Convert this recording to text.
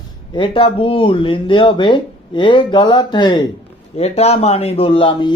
এটা ভুল, হিন্দি হবে এ গলত হে। এটা মানে বললাম।